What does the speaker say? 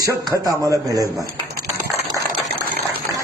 खत आम्हाला मिळेल.